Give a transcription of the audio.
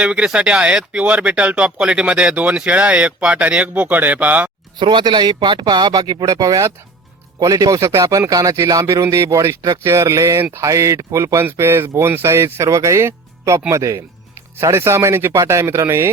विक्रीसाठी आहेत pure beetle top क्वालिटीमध्ये दोन शेळ्या, एक पाट आणि एक बोकड आहे. पहा, सुरुवातीला ही पाट पहा, बाकी पुढे पाहूयात. क्वालिटी पाहू शकता आपण, कानाची लांबी, रुंदी, body structure, length, height, full punch face, bone size सर्व काही टॉप मध्ये. 6.5 महिन्यांची पाट आहे मित्रांनो ही.